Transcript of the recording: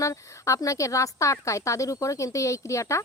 আপনাকে রাস্তা আটকায়, তাদের উপরে কিন্তু এই ক্রিয়াটা।